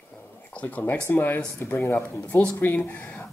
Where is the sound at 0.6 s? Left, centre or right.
Left.